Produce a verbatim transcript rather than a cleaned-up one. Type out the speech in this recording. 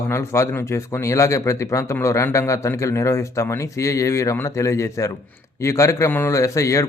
వాహనాలు స్వాధీనం చేసుకుని ఇలాగే ప్రతి ప్రాంతంలో ర్యాండంగా తనిఖీలు నిర్వహిస్తామని సీఐ ఏవి రమణ తెలియజేశారు. ఈ కార్యక్రమంలో ఎస్ఐ ఏడు.